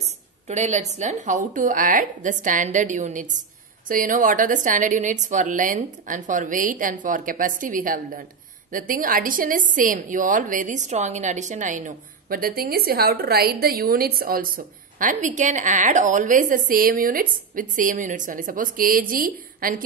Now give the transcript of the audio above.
Today let's learn how to add the standard units. So you know what are the standard units for length and for weight and for capacity we have learned. The thing addition is same. You all very strong in addition, I know. But the thing is you have to write the units also. And we can add always the same units with same units only. Suppose kg and